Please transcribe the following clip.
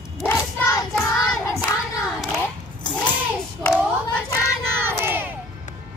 भ्रष्टाचार हटाना है, देश को बचाना है।